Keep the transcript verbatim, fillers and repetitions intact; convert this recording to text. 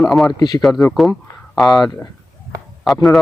আমার কৃষি কার্যক্রম। আর আপনারা।